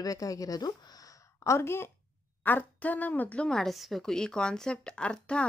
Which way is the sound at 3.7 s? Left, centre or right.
Centre.